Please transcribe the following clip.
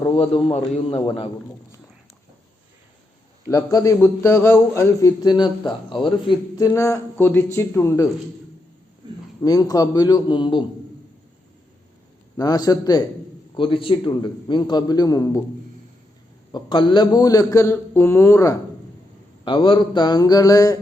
സർവ്വതും അറിയുന്നവനാകുന്നു. ലഖദ് ഇബ്തഗൗ അൽ ഫിത്നത്ത, അവർ ഫിത്ന കൊതിച്ചിട്ടുണ്ട്. മിൻ ഖബ്ലു മുമ്പും, നാശത്തെ കൊതിച്ചിട്ടുണ്ട്. മിൻ ഖബ്ലു മുമ്പും. ഖല്ലബൂ ലക്കൽ ഉമൂറ, അവർ താങ്കളെ